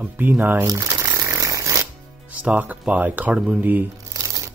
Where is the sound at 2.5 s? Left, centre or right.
Right.